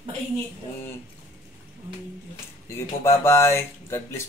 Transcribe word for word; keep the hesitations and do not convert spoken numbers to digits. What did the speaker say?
Mainit. Mm. Sige po, bye-bye. God bless.